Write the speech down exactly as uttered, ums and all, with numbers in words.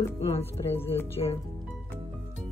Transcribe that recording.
unsprezece.